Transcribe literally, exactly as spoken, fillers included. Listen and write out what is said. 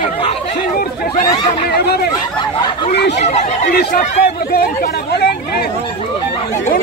সিঙ্গুর স্টেশনের সামনে এভাবে পুলিশ পুলিশ আটকায় প্রথম। তারা বলেন যে।